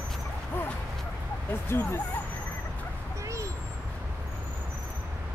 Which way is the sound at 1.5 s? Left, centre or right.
Left.